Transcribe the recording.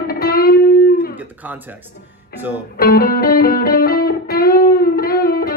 You can get the context. So.